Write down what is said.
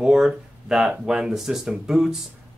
Board that when the system boots,